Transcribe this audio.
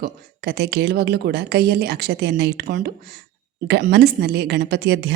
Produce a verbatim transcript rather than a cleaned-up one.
ಕತೆ ಕೇಳುವಾಗಲೂ ಕೂಡ ಕೈಯಲ್ಲಿ ಅಕ್ಷತೆಯನ್ನು ಇಟ್ಕೊಂಡು ಗ ಮನಸ್ಸಿನಲ್ಲಿ ಗಣಪತಿಯ ಧ್ಯಾನ.